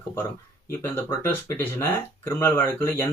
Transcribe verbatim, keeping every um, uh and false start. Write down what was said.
போகிறோம். இப்போ இந்த ப்ரொட்டஸ்ட் பெட்டிஷனை கிரிமினல் வழக்கில் எந்த